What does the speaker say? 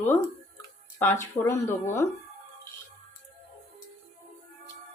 পাঁচ ফোড়ন দেবো।